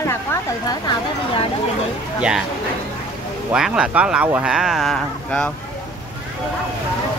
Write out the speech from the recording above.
Là có từ thời nào tới bây giờ đó thì vậy? Dạ. Quán là có lâu rồi hả cô?